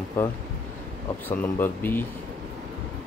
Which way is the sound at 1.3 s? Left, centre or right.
Centre.